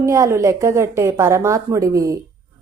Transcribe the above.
పుణ్యాలు లెక్కగట్టే పరమాత్ముడివి.